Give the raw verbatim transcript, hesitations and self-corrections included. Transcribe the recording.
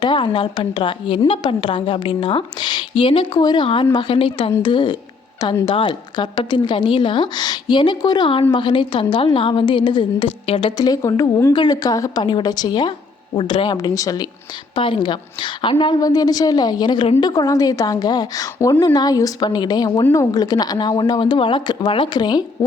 அன்னாள் பண்ணுறா. என்ன பண்ணுறாங்க அப்படின்னா, எனக்கு ஒரு ஆண் மகனை தந்து தந்தால், கர்ப்பத்தின் கனியில் எனக்கு ஒரு ஆண் மகனை தந்தால் நான் வந்து என்னது இந்த இடத்திலே கொண்டு உங்களுக்காக பணிவிடை செய்ய விட்றேன் அப்படின்னு சொல்லி. பாருங்க, அன்னாள் வந்து என்ன செய்யலை, எனக்கு ரெண்டு குழந்தைய தாங்க, ஒன்று நான் யூஸ் பண்ணிக்கிட்டேன், ஒன்று உங்களுக்கு நான் நான் ஒன்றை வந்து வளர்க்கு வளர்க்குறேன்.